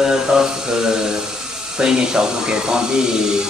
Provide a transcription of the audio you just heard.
到时候分一点小组给当地。